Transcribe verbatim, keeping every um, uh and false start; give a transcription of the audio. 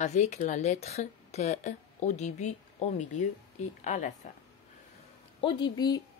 Avec la lettre تاء au début, au milieu et à la fin. Au début.